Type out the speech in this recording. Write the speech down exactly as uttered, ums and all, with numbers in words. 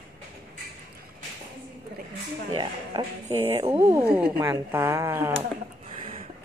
Ya, oke. Uh, mantap.